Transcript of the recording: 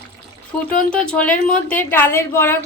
ফুটন্ত ঝোলের মধ্যে ডালের বড়া।